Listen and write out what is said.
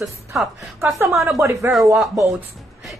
To stop. 'Cause some a unu body very walk bout.